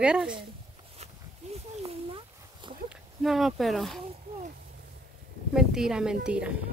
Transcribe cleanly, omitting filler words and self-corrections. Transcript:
Hogueras. No, pero mentira, mentira.